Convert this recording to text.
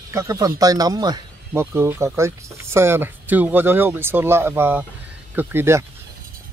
Các cái phần tay nắm này, mở cửa cả cái xe này chưa có dấu hiệu bị sơn lại và cực kỳ đẹp.